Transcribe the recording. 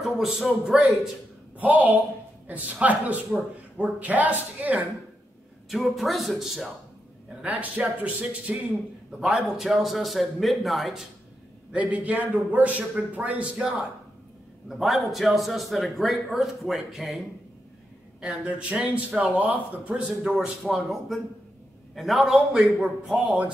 Was so great, Paul and Silas were cast in to a prison cell. And in Acts chapter 16, the Bible tells us at midnight, they began to worship and praise God. And the Bible tells us that a great earthquake came, and their chains fell off, the prison doors flung open. And not only were Paul and